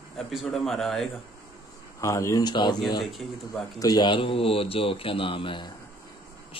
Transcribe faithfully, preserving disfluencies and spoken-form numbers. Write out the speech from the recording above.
Episode हमारा आएगा। हाँ जी, इंशाअल्लाह। देखेगी तो बाकी। तो यार, वो जो क्या नाम है।